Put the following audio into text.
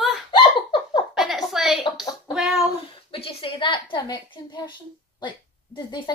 And it's like, well... Would you say that to a Mexican person? Like, did they think